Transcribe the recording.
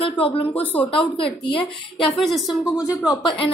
Problem को sort out करती है या फिर सिस्टम को मुझे प्रॉपर।